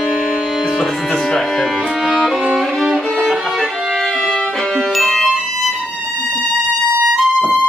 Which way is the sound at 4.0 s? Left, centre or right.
Centre.